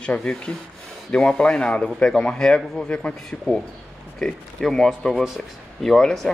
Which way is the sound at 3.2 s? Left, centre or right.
Centre.